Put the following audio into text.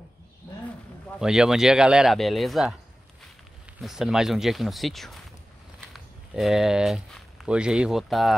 Bom dia, galera, beleza? Começando mais um dia aqui no sítio. Hoje aí vou estar.